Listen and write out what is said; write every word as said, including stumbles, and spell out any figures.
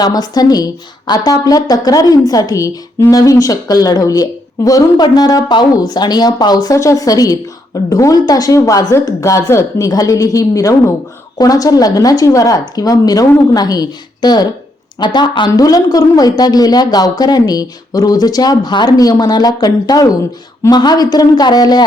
ग्रामस्थांनी आता आपल्या तक्रारींसाठी नवीन शक्कल लढवली आहे. वरून पडणारा पाऊस आणि या पावसाच्या सरीत ढोल ताशे वाजत गाजत निघालेली ही मिरवणूक कोणाच्या लग्नाची वरात किंवा मिरवणूक नाही, तर आता आंदोलन करून वैतागलेल्या गावकऱ्यांनी रोजच्या भार नियमनाला कंटाळून महावितरण कार्यालयात.